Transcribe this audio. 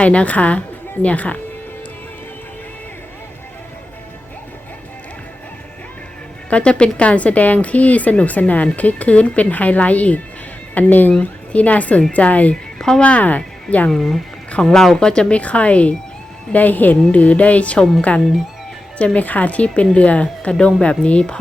นะคะเนี่ยค่ะ ก็จะเป็นการแสดงที่สนุกสนานคลึกครื้นเป็นไฮไลท์อีกอันนึงที่น่าสนใจ เพราะว่าอย่างของเราก็จะไม่ค่อย ได้เห็นหรือได้ชมกัน ใช่ไหมคะที่เป็นเรือกระด้งแบบนี้